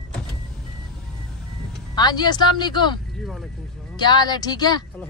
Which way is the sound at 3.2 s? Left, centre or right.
Centre.